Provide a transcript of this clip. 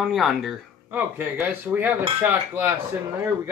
Yonder. Okay, guys, so we have the shot glass in there. We